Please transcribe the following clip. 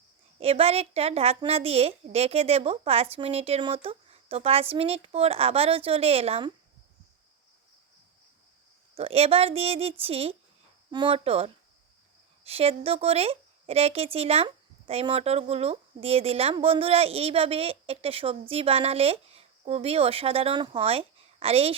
এবার একটা ঢাকনা দিয়ে ডেকে দেব 5 মিনিটের মতো। তো 5 মিনিট পর আবারও চলে এলাম। তো এবার দিয়ে দিচ্ছি মটর, সেদ্ধ করে রেখেছিলাম, তাই মটরগুলো দিয়ে দিলাম। বন্ধুরা, এইভাবে একটা সবজি বানালে খুবই অসাধারণ হয়। আর এই